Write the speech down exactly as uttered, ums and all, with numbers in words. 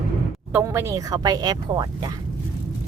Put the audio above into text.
ตรงไปนี่เขาไป airport จ้ะ